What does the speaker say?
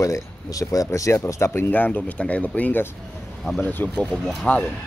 No se puede apreciar, pero está pringando, me están cayendo pringas. Amaneció un poco mojado.